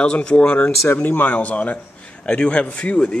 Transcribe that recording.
470 miles on it. I do have a few of these.